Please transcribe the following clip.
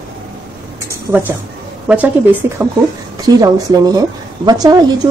वचा के बेसिक हमको 3 राउंड्स लेने हैं। वचा ये जो